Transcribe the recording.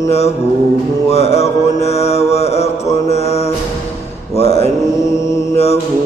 هو أغنى وأقنى وأنه.